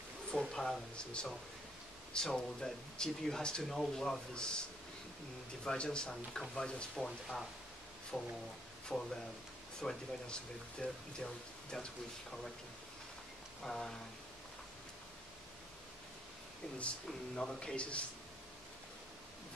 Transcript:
Four parallels, and so the GPU has to know where this divergence and convergence point are for the thread divergence to be dealt with correctly. In other cases,